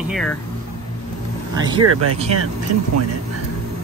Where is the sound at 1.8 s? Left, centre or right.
Right.